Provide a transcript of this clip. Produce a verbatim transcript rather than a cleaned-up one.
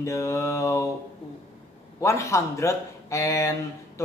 The one hundred and.